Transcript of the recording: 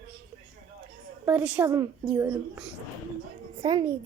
Barışalım diyorum. Sen ne?